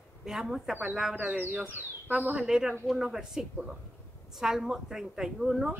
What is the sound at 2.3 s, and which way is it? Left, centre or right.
A woman's voice, centre.